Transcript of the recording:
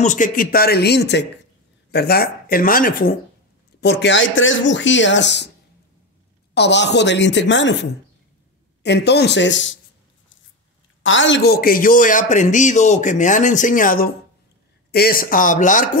Que quitar el intake, ¿verdad? El manifold, porque hay tres bujías abajo del intake manifold. Entonces, algo que yo he aprendido o que me han enseñado es a hablar con